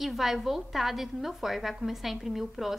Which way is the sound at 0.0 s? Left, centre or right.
Centre.